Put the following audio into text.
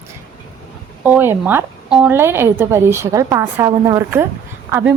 OMR online എഴുത്ത് പരീക്ഷകൾ പാസ്സാകുന്നവർക്ക്.